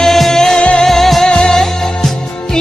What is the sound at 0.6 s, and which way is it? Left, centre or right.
Music, left.